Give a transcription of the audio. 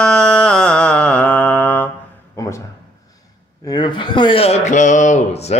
One more time. You pull me up closer.